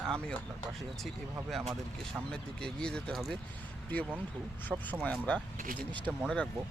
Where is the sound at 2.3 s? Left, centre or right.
Centre.